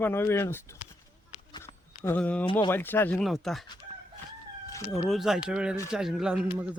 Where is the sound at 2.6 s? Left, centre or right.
Centre.